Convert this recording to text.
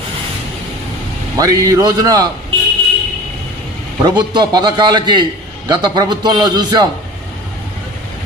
మరి ఈ రోజున ప్రభుత్వ పథకాలకి గత ప్రభుత్వంలో చూసాం.